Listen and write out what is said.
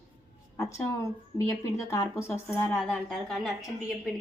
అచ్చం బియ్యపిండితో కారపూస వస్తుందా రాదా అంటారు, కానీ అచ్చం బియ్యపిండి.